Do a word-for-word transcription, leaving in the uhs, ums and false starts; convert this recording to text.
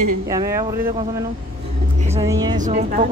Ya me había aburrido con su menú. Esa niña es un poco.